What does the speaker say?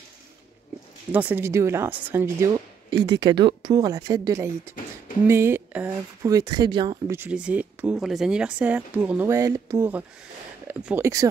Dans cette vidéo-là, ce sera une vidéo idée cadeau pour la fête de l'Aïd. Mais vous pouvez très bien l'utiliser pour les anniversaires, pour Noël, pour X.